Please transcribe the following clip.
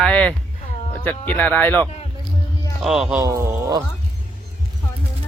จะกินอะไรหรอก โอ้โห